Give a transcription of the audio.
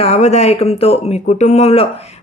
లాభదాయకంతో మీ కుటుంబంలో.